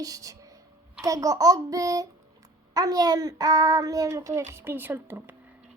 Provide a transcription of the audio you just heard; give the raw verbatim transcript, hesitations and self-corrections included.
Tego obby, a miałem, a miałem na to jakieś pięćdziesiąt prób.